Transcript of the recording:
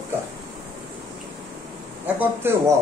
এক অর্থে ওয়াও।